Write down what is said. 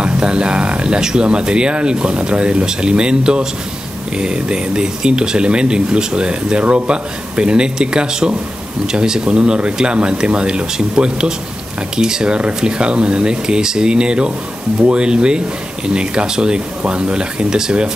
Hasta la ayuda material a través de los alimentos, de distintos elementos, incluso de ropa, pero en este caso, muchas veces cuando uno reclama el tema de los impuestos, aquí se ve reflejado, ¿me entendés?, que ese dinero vuelve en el caso de cuando la gente se ve afectada.